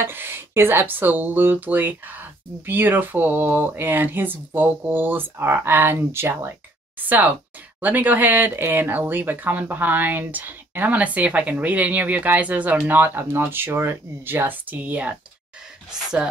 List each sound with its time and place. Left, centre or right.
0.0 s speech: right
7.8 s speech: right